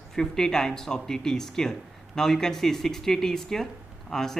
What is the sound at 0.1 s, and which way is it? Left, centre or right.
Speech, centre.